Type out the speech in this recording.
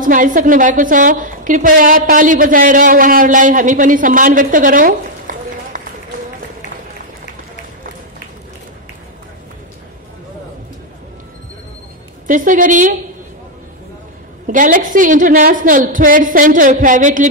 आइसक्नु भएको छ। कृपया ताली बजाएर उहाँहरूलाई हामी पनि सम्मान व्यक्त गरौँ। त्यसै गरी Galaxy International Trade Centre Private.